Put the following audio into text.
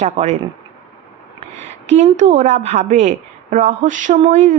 করেন। কিন্তু ওরা ভাবে রহস্যময়ীর।